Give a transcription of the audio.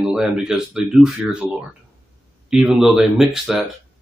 The land because they do fear the Lord, even though they mix that.